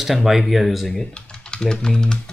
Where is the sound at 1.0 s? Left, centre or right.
Centre.